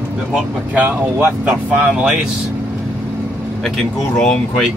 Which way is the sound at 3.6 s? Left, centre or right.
Centre.